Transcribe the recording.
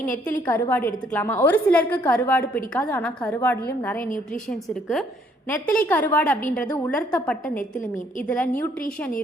நெத்திலி கருவாடு எடுத்துக்கலாமா? ஒரு சிலருக்கு கருவாடு பிடிக்காது, ஆனால் கருவாடுலையும் நிறைய நியூட்ரிஷன்ஸ் இருக்குது. நெத்திலி கருவாடு அப்படின்றது உலர்த்தப்பட்ட நெத்திலி மீன். இதில் நியூட்ரிஷன்